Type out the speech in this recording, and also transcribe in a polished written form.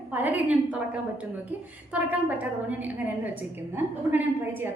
പല രീതി ഞാൻ തുറക്കാൻ പറ്റും നോക്കി, തുറക്കാൻ പറ്റാത്തതുകൊണ്ട് ഞാൻ അങ്ങനെ തന്നെ വെച്ചിരിക്കുന്നത്. അതുകൊണ്ടാണ് ഞാൻ ട്രൈ ചെയ്യാത്തത്.